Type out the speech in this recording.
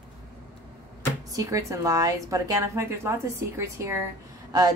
Secrets and lies. But again, I feel like there's lots of secrets here.